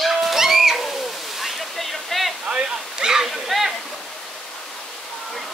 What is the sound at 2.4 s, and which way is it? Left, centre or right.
Speech, centre.